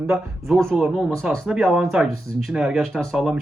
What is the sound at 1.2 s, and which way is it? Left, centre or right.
Speech, centre.